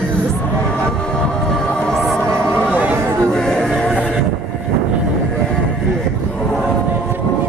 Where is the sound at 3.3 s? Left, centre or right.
Centre.